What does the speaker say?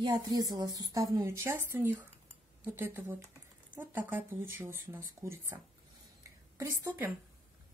Я отрезала суставную часть у них, вот эту вот. Вот такая получилась у нас курица. Приступим.